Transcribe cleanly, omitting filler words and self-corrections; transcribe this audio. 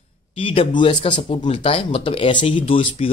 TWS का support मिलता है, मतलब ऐसे ही दो स्पीकर।